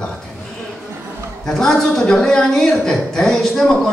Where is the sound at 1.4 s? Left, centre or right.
Centre.